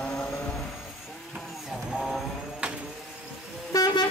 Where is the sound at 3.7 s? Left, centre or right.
Left.